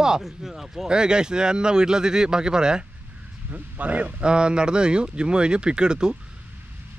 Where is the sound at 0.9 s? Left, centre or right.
Centre.